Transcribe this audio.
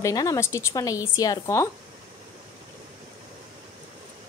அப்படின்னா நம்ம ஸ்டிச் பண்ண ஈஸியாக இருக்கும்.